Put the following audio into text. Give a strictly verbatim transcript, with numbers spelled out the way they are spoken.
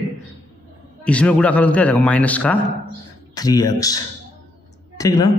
इसमें गुणा करो तो क्या जाएगा माइनस का थ्री एक्स, ठीक ना।